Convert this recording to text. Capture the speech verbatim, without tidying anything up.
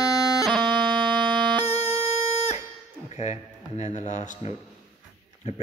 Okay, and then the last note.